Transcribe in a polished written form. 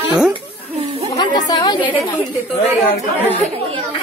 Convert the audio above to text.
हाँ?